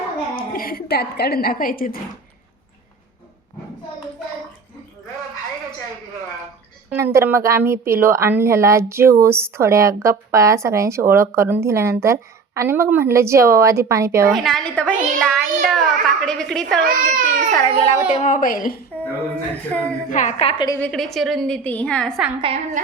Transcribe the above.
दात काढून दाखवायचे. नंतर मग आम्ही पिलो आणलेला ज्यूस, थोड्या गप्पा, सगळ्यांशी ओळख करून दिल्यानंतर आणि मग म्हणलं जेवावं, आधी पाणी प्यावं. बहीण आली तर बहिणीला अंड काकडी बिकडी तळून देते. सराला लावते मोबाईल. हा, काकडी बिकडी चिरून देते. हा, सांग काय म्हणला?